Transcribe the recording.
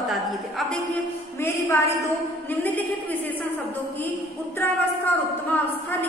बता दिए थे। अब देखिए मेरी बारी 2, निम्नलिखित विशेषण शब्दों की उत्तरावस्था और उत्तमावस्था।